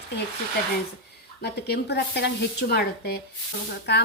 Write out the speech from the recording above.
ಹೆಚ್ಚುತ್ತೆ ಫ್ರೆಂಡ್ಸ್. ಮತ್ತು ಕೆಂಪು ರಕ್ತಗಳನ್ನು ಹೆಚ್ಚು ಮಾಡುತ್ತೆ.